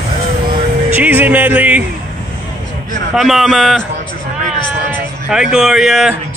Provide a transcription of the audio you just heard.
Cheez-It medley. Hi, Mama. Hi, Gloria.